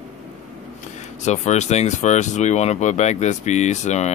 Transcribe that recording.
So first things first is we want to put back this piece.